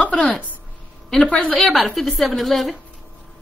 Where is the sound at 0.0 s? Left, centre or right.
Centre.